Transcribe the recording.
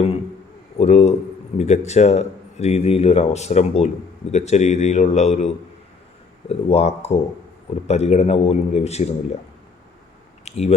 ഒരു മികച്ച രീതിയിലൊരവസരം പോലും, മികച്ച രീതിയിലുള്ള ഒരു വാക്കോ ഒരു പരിഗണന പോലും ലഭിച്ചിരുന്നില്ല. ഈ.